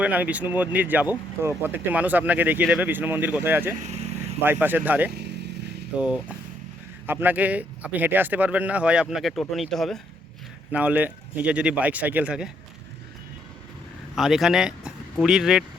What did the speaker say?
আমি বিষ্ণু মন্দির যাব, তো প্রত্যেকটি মানুষ আপনাকে দেখিয়ে দেবে বিষ্ণু মন্দির কোথায় আছে, বাইপাসের ধারে। তো আপনি হেঁটে আসতে পারবেন না, হয় আপনাকে টোটো নিতে হবে, না হলে নিজের যদি বাইক সাইকেল থাকে। আর এখানে কুড়ির রেট।